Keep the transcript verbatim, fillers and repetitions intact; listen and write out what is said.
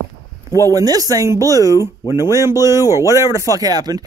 Well, when this thing blew, when the wind blew or whatever the fuck happened,